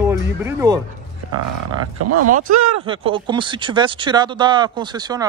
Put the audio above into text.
O olhinho brilhou. Caraca, uma moto era como se tivesse tirado da concessionária.